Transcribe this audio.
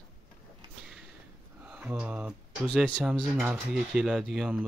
Hop, bo'zakchamizni narxiga keladigan.